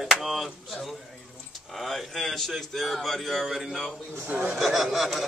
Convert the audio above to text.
All right, handshakes to everybody you already know.